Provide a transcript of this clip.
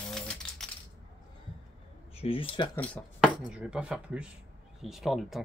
Je vais juste faire comme ça. Je vais pas faire plus, histoire de teinter.